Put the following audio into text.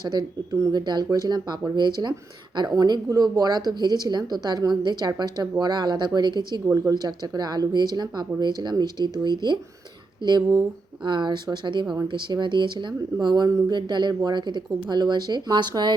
সাথে একটু মুগের ডাল করেছিলাম, পাঁপড় ভেজেছিলাম, আর অনেকগুলো বড়া তো ভেজেছিলাম, তো তার মধ্যে 4-5টা বড়া আলাদা করে রেখেছি। গোল গোল চাকচাক করে আলু ভেজেছিলাম, পাঁপড় ভেজেছিলাম, মিষ্টি দই দিয়ে লেবু আর শসা দিয়ে ভগবানকে সেবা দিয়েছিলাম। ভগবান মুগের ডালের বড়া খেতে খুব ভালোবাসে। মাসকলাই।